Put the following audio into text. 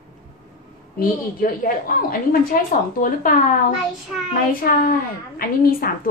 มีอีกเยอะแยะอ้าวอันนี้มันใช่สองตัวหรือเปล่า ไม่ใช่ ไม่ใช่ อันนี้มีสามตัว